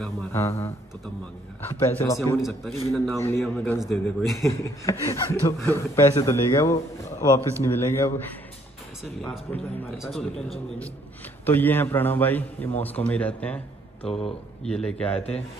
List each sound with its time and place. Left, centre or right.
0.0 s a man's voice: centre
11.4 s a man's voice: centre
14.6 s a man's voice: centre
15.1 s a man's voice: centre